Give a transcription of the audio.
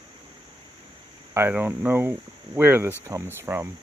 I don't know where this comes from.